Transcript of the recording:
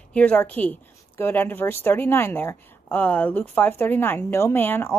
Here's our key. Go down to verse 39 there. Luke 5:39. No man